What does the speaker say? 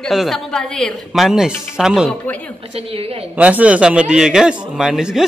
Nggak bisa mubazir. Manis sama. Oh, kuatnya. Macam dia kan. Masa sama dia guys. Manis guys.